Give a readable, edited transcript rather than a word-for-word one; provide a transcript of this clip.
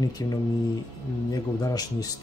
Definitivno mi njegov današnji